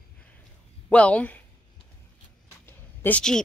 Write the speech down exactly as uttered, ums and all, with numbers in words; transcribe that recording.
Well, this Jeep.